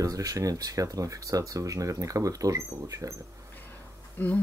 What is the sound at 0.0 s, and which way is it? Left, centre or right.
Speech, right.